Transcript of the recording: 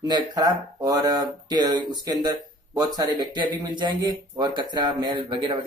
खराब और उसके अंदर बहुत सारे बैक्टीरिया भी मिल जाएंगे और कचरा मैल वगैरह।